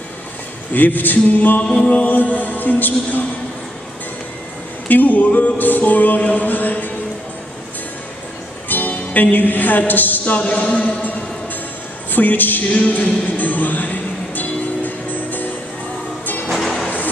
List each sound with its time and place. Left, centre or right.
0.7 s music: left
1.6 s mantra: centre
1.9 s music: left
4.8 s music: left
8.6 s a woman's voice: left
12.1 s music: left
16.4 s music: centre